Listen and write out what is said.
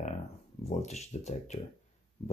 voltage detector.